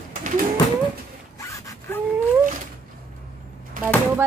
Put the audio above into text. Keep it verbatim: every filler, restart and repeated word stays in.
Baliw.